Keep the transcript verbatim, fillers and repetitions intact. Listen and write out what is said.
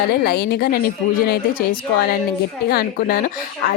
లైన్గా నేను ఈ పూజను అయితే చేసుకోవాలని గట్టిగా అనుకున్నాను.